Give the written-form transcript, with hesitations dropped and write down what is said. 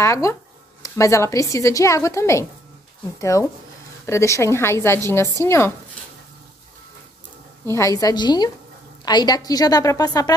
Água, mas ela precisa de água também. Então, pra deixar enraizadinho assim, ó. Enraizadinho. Aí daqui já dá pra passar pra